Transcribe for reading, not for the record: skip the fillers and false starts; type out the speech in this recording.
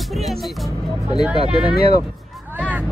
Sí. Chelita, ¿tienes miedo?